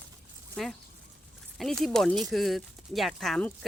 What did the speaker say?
นะ อันนี้ที่บ่นนี่คืออยากถาม